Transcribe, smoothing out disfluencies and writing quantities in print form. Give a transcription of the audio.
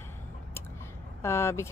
Because